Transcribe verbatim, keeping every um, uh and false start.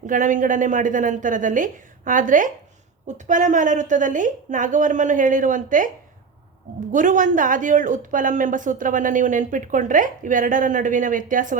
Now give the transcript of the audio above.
ಗಣ ವಿಂಗಡಣೆ ಮಾಡಿದ ನಂತರದಲ್ಲಿ. ಆದರೆ ಉತ್ಪಲಮಾಲ ವೃತ್ತದಲ್ಲಿ ನಾಗವರ್ಮನು ಹೇಳಿರುವಂತೆ ಗುರುವಂದ ಆದಿಯೋಳ್ ಉತ್ಪಲಂ ಎಂಬ ಸೂತ್ರವನ್ನು ನೀವು ನೆನ್ಪಿಟ್ಕೊಂಡ್ರೆ ಇವೆರಡರ ನಡುವಿನ ವ್ಯತ್ಯಾಸವನ್ನು.